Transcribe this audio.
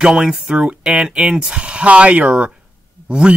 Going through an entire